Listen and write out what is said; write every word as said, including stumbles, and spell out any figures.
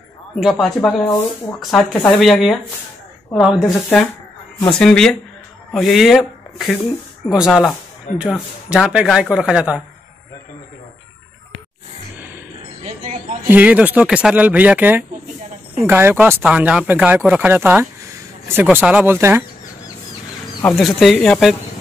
जो Apache bike लगा वो शायद खेसारी भैया की है। और आप देख सकते हैं मशीन भी है। और यही है गौशाला जो जहाँ पे गाय को रखा जाता है। यही दोस्तों खेसारी लाल भैया के गायों का स्थान जहाँ पे गाय को रखा जाता है, इसे गौशाला बोलते हैं। आप देख सकते हैं यहाँ पे।